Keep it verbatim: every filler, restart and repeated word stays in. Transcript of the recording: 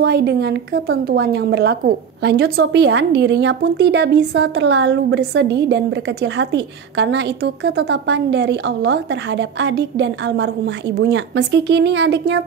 Dengan ketentuan yang berlaku. Lanjut Sopian, dirinya pun tidak bisa terlalu bersedih dan berkecil hati karena itu ketetapan dari Allah terhadap adik dan almarhumah ibunya. Meski kini adiknya